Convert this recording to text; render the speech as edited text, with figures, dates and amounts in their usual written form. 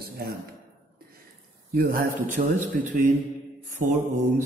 Amp. You have the choice between 4 ohms.